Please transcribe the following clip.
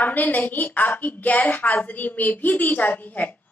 सामने नहीं, आपकी गैर हाजिरी में भी दी जाती है।